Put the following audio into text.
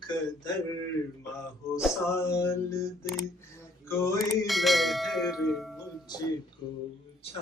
माहो साल दे कोई लहर मुझको।